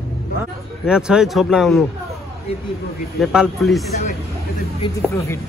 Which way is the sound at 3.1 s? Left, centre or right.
Centre.